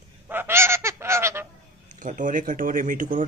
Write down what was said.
कटोरे कटोरे मीठू करो।